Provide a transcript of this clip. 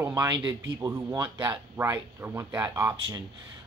Minded people who want that right or want that option.